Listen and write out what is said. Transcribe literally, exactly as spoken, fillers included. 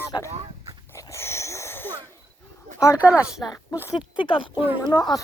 Arkadaşlar, bu City Gas oyununu.